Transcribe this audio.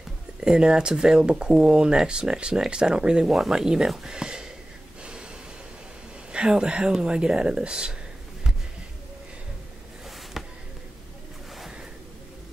And that's available, cool, next, next, next. I don't really want my email. How the hell do I get out of this?